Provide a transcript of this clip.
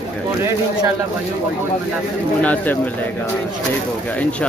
और रेट इंशाल्लाह भाइयों को बहुत मुनासिब मिलेगा। ठीक हो गया इंशाल्लाह।